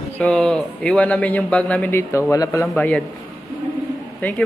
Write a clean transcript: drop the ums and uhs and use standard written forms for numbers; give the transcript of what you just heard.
So, iwan namin yung bag namin dito. Wala palang bayad. Thank you.